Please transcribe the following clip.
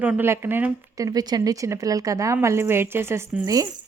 రెండు లెక్కనే తినిపించండి, చిన్నపిల్లలు కదా, మళ్ళీ వెయిట్ చేసేస్తుంది.